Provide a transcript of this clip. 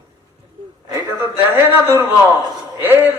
এটা তো দেখে না দুর্বল। এর।